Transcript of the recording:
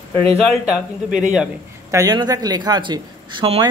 রেজাল্টটা কিন্তু বেড়ে যাবে। তাই জন্য দেখ লেখা আছে সময়।